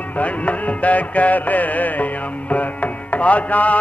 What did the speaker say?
ದಂಡಕರೆ ಅಂಬ.